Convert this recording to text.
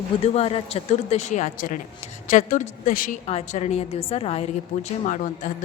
ಬುಧವಾರ ಚತುರ್ದಶಿ ಆಚರಣೆ. ಚತುರ್ದಶಿ ಆಚರಣೆಯ ದಿವಸ ರಾಯರಿಗೆ ಪೂಜೆ ಮಾಡುವಂತಹದ್ದು.